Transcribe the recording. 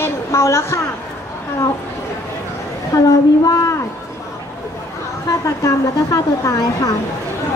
เมาแล้วค่ะ ทะเลาะวิวาท ฆาตกรรม แล้วก็ฆ่าตัวตายค่ะ